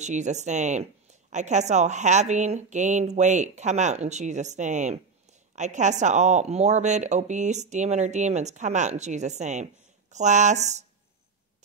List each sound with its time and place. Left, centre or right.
0.0 s speech: right